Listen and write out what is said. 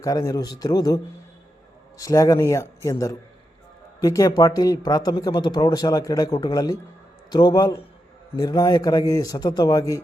ಕಾರ್ಯನಿರ್ವಹಿಸುತ್ತಿರುವುದು ಶ್ಲಾಘನೀಯ ಎಂದರು. PK Patil ಪ್ರಾಥಮಿಕ ಮತ್ತು ಪ್ರೌಢಶಾಲಾ ಕ್ರೀಡಾಕೂಟಗಳಲ್ಲಿ ಥ್ರೋಬಾಲ್ ನಿರ್ಣಾಯಕರಾಗಿ ಸತತವಾಗಿ.